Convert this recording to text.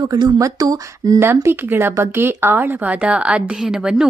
ಮತ್ತು ನಂಬಿಕೆಗಳ ಬಗ್ಗೆ ಆಳವಾದ ಅಧ್ಯಯನವನ್ನು.